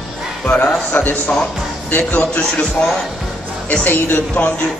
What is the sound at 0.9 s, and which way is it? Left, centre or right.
Speech, left.